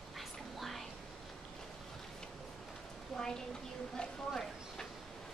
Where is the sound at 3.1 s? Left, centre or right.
Centre.